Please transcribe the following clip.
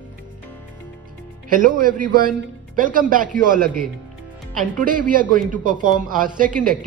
Hello everyone, welcome back you all again. And today we are going to perform our second activity.